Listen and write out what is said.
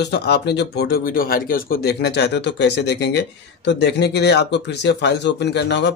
दोस्तों आपने जो photo video hide किया उसको देखना चाहते हो तो कैसे देखेंगे, तो देखने के लिए आपको फिर से फाइल्स ओपन करना होगा।